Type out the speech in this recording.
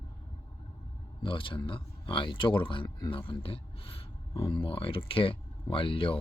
넣어졌나? 아, 이쪽으로 갔나 본데. 뭐 이렇게 완료.